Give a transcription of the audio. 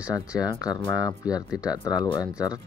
Saja karena biar tidak terlalu encer.